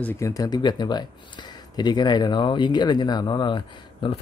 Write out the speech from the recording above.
Dịch sang tiếng Việt như vậy. Thế thì cái này là nó ý nghĩa là như nào? Nó là.